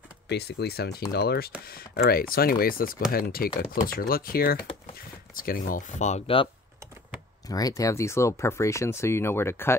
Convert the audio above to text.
Basically $17. Alright, so anyways, let's go ahead and take a closer look here. It's getting all fogged up. Alright, they have these little perforations so you know where to cut.